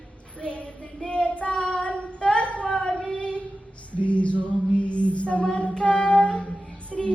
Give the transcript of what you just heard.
वेदनेचा अंत स्वामी. श्री स्वामी समर्थ. श्री.